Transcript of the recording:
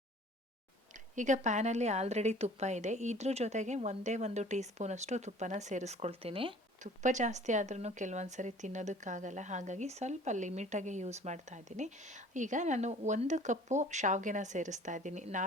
ಈಗ ಪ್ಯಾನಲ್ಲಿ ಆಲ್ರೆಡಿ ತುಪ್ಪ ಇದೆ. ಇದ್ರ ಜೊತೆಗೆ ಒಂದೇ ಒಂದು ಟೀ ಸ್ಪೂನಷ್ಟು ತುಪ್ಪನ ಸೇರಿಸ್ಕೊಳ್ತೀನಿ. ತುಪ್ಪ ಜಾಸ್ತಿ ಆದ್ರೂ ಕೆಲವೊಂದು ಸರಿ ತಿನ್ನೋದಕ್ಕಾಗಲ್ಲ, ಹಾಗಾಗಿ ಸ್ವಲ್ಪ ಲಿಮಿಟಾಗಿ ಯೂಸ್ ಮಾಡ್ತಾ ಇದ್ದೀನಿ. ಈಗ ನಾನು 1 ಕಪ್ಪು ಶಾವಿಗೆನ ಸೇರಿಸ್ತಾ ಇದ್ದೀನಿ.